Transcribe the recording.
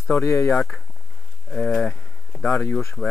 Historię, jak Dariusz, bo